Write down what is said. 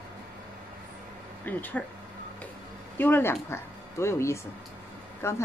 哎呀，刺儿丢了2块，多有意思！刚才。